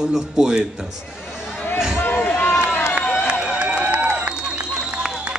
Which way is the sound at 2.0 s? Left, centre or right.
Left.